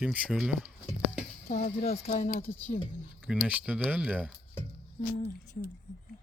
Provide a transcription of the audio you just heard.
Kim şöyle? Daha biraz kaynatacağım bunu. Güneşte değil ya. Ha, şöyle.